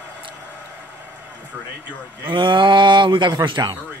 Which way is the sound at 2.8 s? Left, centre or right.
Right.